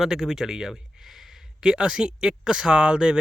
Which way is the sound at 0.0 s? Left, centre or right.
Centre.